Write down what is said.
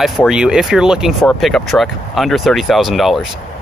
For you if you're looking for a pickup truck under $30,000.